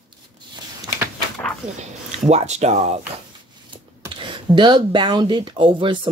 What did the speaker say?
Watchdog. Doug bounded over some